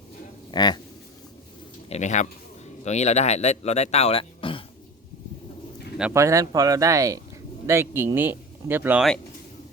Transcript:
อ่ะ เห็นไหมครับ ตรงนี้เราได้เต้าแล้ว นะเพราะฉะนั้นพอเราได้กิ่งนี้เรียบร้อย